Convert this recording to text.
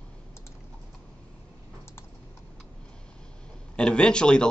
And eventually the